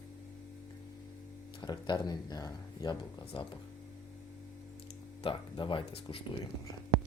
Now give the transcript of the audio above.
Характерний для яблука запах. Так, давайте скуштуємо вже.